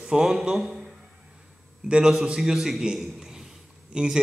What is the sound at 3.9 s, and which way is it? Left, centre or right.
Speech, centre.